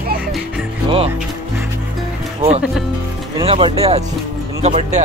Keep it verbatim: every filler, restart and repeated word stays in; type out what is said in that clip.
वो वो इनका बर्थडे आज, इनका बर्थडे।